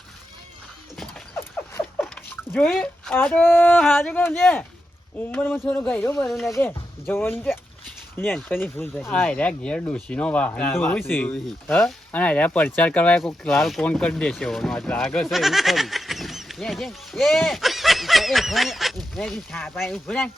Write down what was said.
જોયું, આ તો હાજુ કોણ છે, ઉંમરમાં થોડો ગયરો બરો લાગે, જવાની તો નાનપણની ભૂલ કરી. આ રહ્યા ઘેર ડોશીનો વાહન ધોવું છે, હ, અને આ રહ્યા પ્રચાર કરવા કોઈક લાલ કોણ કરી દેશે ઓનો, આજ લાગે છે એવું ખરું. લે, લે, એ, એ, ઉભો રે, ઉભો રે, થાપાય, ઉભો રે.